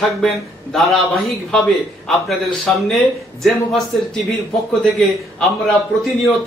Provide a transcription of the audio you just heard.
থাকবেন। ধারাবাহিকভাবে আপনাদের সামনে জে মুফাসসির টিভির পক্ষ থেকে আমরা প্রতিনিয়ত।